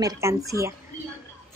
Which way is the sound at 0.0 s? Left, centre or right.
Centre.